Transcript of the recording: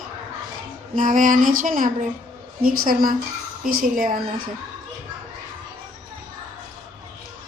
અને હવે આને છે ને આપણે મિક્સરમાં પીસી લેવાના છે.